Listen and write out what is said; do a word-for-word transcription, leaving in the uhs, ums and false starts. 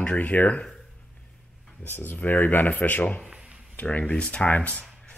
Laundry here. This is very beneficial during these times.